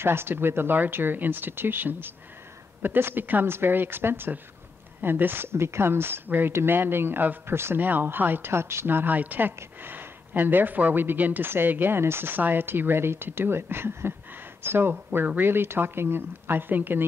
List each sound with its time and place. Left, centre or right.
0.0 s speech: right